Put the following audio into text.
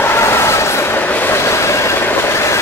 (no speech)